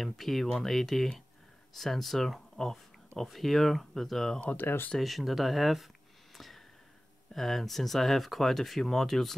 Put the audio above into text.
BMP180 sensor off here with a hot air station that I have. And since I have quite a few modules